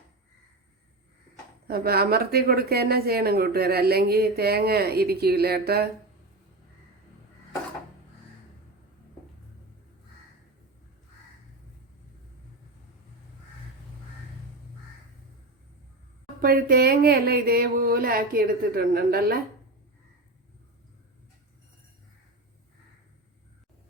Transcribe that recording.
അപ്പൊ അമർത്തി കൊടുക്കുക തന്നെ ചെയ്യണം കൂട്ടുകാരെ, അല്ലെങ്കിൽ തേങ്ങ ഇരിക്കൂല കേട്ടോ. അപ്പോൾ തേങ്ങയെല്ലാം ഇതേപോലെ ആക്കി എടുത്തിട്ടുണ്ടല്ലേ.